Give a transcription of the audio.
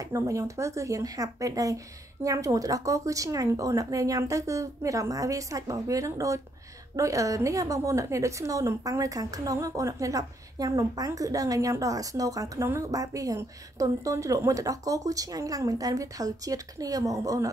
នំដែលខ្ញុំធ្វើគឺរៀងហាប់ ពេលដែលញ៉ាំជាមួយទឹកដោះគោគឺឆ្ងាញ់បងប្អូនអ្នកគ្នា ញ៉ាំទៅគឺមានអារម្មណ៍ថាវាសាច់របស់វាហ្នឹងដូចនេះបងប្អូនអ្នកគ្នា ដូចស្នូលនំប៉័ងនៅខាងក្នុងបងប្អូនអ្នកគ្នា ធ្លាប់ញ៉ាំនំប៉័ងគឺដឹងហើយ ញ៉ាំដល់អាស្នូលខាងក្នុងហ្នឹងបែបវារៀងទន់ទន់ ជ្រលក់មួយទឹកដោះគោគឺឆ្ងាញ់ខ្លាំងមែនតើ វាត្រូវជាតិគ្នាហ្មងបងប្អូន។